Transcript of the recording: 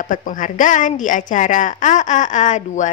Dapat penghargaan di acara AAA.